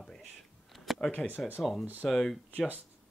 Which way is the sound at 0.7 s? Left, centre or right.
Centre.